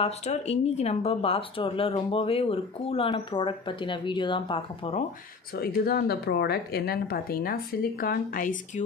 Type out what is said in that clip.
Pop store. இன்றைக்கி நம்ம pop ஸ்டோரில் ரொம்பவே ஒரு கூலான ப்ராடக்ட் பற்றின வீடியோ தான் பார்க்க போகிறோம். ஸோ இதுதான் அந்த ப்ராடக்ட். என்னென்னு பார்த்தீங்கன்னா silicon ice cube.